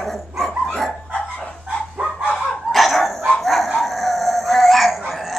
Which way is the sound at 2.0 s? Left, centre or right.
Centre.